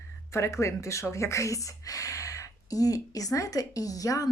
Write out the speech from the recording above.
Переклин пішов якийсь. І знаєте, і я.